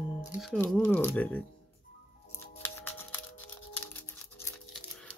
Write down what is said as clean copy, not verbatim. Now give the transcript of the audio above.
We'll go vivid.